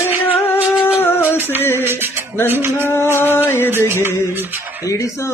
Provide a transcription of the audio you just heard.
ಆಸೆ ನನ್ನ ಎದೆಗೆ ಇಡಿಸ.